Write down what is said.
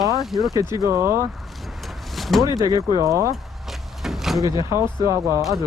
이렇게 지금 논이 되겠고요. 이렇게 지금 하우스하고 아주.